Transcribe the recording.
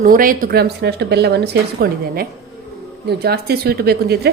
150 ಗ್ರಾಮ್ಸ್ನಷ್ಟು ಬೆಲ್ಲವನ್ನು ಸೇರಿಸಿಕೊಂಡಿದ್ದೇನೆ. ನೀವು ಜಾಸ್ತಿ ಸ್ವೀಟ್ ಬೇಕು ಅಂದಿದ್ರೆ.